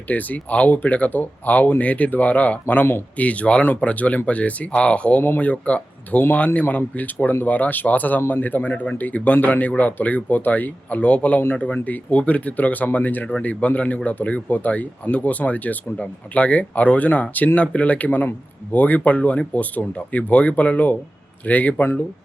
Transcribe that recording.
పెట్టేసి ఆవు పిడకతో ఆవు నేతి ద్వారా మనము ఈ జ్వాలను ప్రజ్వలింపజేసి ఆ హోమము యొక్క ధూమాన్ని మనం పీల్చుకోవడం ద్వారా శ్వాస సంబంధితమైనటువంటి ఇబ్బందులన్నీ కూడా తొలగిపోతాయి. ఆ లోపల ఉన్నటువంటి ఊపిరితిత్తులకు సంబంధించినటువంటి ఇబ్బందులన్నీ కూడా తొలగిపోతాయి. అందుకోసం అది చేసుకుంటాము. అట్లాగే ఆ రోజున చిన్న పిల్లలకి మనం భోగి పళ్ళు అని పోస్తూ ఉంటాం. ఈ భోగి పళ్ళలో రేగి పండ్లు,